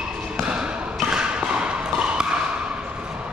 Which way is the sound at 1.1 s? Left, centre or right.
Centre.